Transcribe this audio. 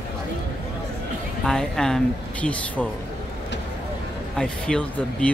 I am peaceful. I feel the beauty.